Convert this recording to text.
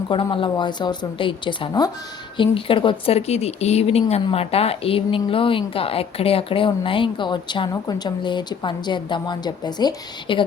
కూడా మళ్ళీ voice overs ఉంటే ఇచ్చేసాను. ఇంక ఇక్కడికి వచ్చేసరికి ఇది ఈవినింగ్ అనమాట. ఈవినింగ్లో ఇంకా ఎక్కడే అక్కడే ఉన్నాయి. ఇంకా వచ్చాను కొంచెం లేచి పని చేద్దాము అని చెప్పేసి. ఇక.